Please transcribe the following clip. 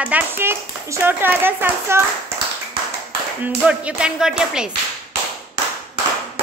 Darshit, you show to others also. Good, you can go to your place.